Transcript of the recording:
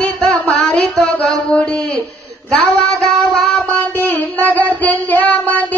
मारी तो गवडी गावा गावामंदी नगर जिल्ह्यामंदी.